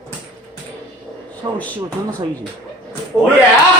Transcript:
샤워 씨발 존나 사기지. Oh yeah!